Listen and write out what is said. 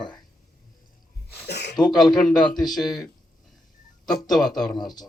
तो कालखंड अतिशय तप्त वातावरणाचा.